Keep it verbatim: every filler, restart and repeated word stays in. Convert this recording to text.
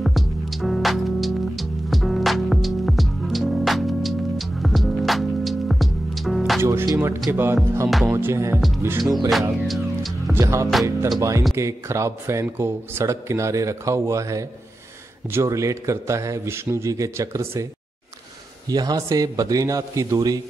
जोशीमठ के बाद हम पहुंचे हैं विष्णु प्रयाग, जहां पे टरबाइन के एक ख़राब फैन को सड़क किनारे रखा हुआ है, जो रिलेट करता है विष्णु जी के चक्र से। यहाँ से बद्रीनाथ की दूरी।